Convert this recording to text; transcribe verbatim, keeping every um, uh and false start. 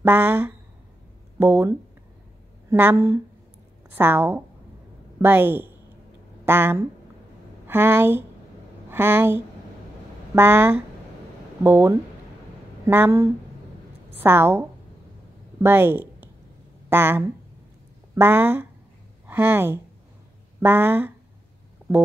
ba, bốn, năm, sáu, bảy, tám, hai, hai, ba, bốn, năm, sáu, bảy, tám, ba, hai, ba.